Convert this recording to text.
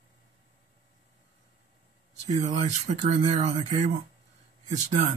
See the lights flickering there on the cable? It's done.